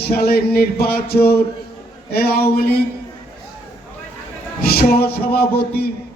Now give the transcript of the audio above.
সালের নির্বাচন আওয়ামী লীগ সহসভাপতি।